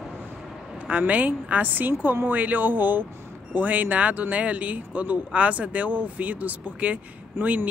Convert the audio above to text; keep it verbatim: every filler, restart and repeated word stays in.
Amém? Assim como ele honrou o reinado, né, ali, quando Asa deu ouvidos, porque no início